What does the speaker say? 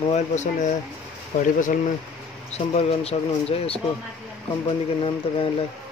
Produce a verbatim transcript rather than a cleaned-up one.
Mobile पसल या घडी पसलमा सम्पर्क गर्न सक्नुहुन्छ। यसको कम्पनीको नाम तपाईहरुलाई।